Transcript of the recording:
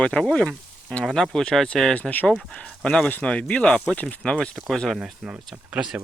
Травою. Вона, виходить, я її знайшов, вона весною біла, а потім становиться такою зеленою становиться. Красиво.